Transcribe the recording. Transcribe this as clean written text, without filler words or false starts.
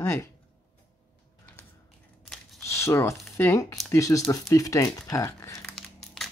Hey. So I think this is the 15th pack.